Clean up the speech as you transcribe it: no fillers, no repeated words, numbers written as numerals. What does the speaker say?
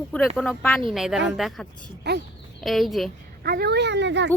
পুকুরে কোনো পানি নাই, দাঁড়ান দেখাচ্ছি। এই যে আরে ওইখানে।